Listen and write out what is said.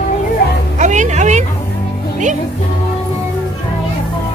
อวินอวิน นี่